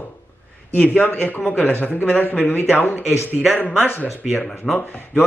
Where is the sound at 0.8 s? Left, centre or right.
Left.